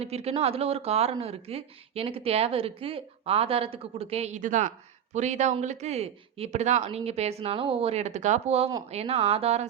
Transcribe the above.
அனுப்பியிருக்கேன்னா அதில் ஒரு காரணம் இருக்குது, எனக்கு தேவை இருக்குது, ஆதாரத்துக்கு கொடுக்க. இதுதான் புரியுதா உங்களுக்கு? இப்படி தான் நீங்கள் பேசினாலும் ஒவ்வொரு இடத்துக்கா போவோம். ஏன்னா ஆதாரம்.